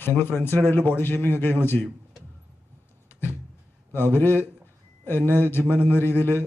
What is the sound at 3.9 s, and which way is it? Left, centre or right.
A man's voice, left.